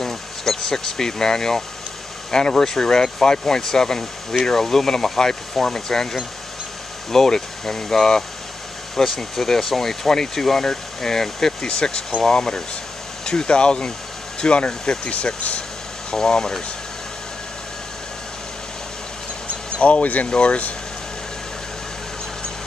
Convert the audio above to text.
It's got the 6-speed manual, anniversary red, 5.7 liter aluminum high performance engine, loaded. And listen to this, only 2,256 kilometers. 2,256 kilometers. Always indoors.